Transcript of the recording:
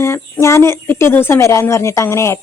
ഞാൻ പിറ്റേ ദിവസം വരാമെന്ന് പറഞ്ഞിട്ട് അങ്ങനെ.